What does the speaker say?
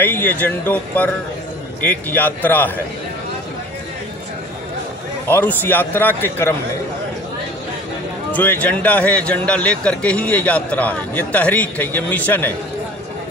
कई एजेंडों पर एक यात्रा है और उस यात्रा के क्रम में जो एजेंडा है, एजेंडा लेकर के ही ये यात्रा है, ये तहरीक है, ये मिशन है।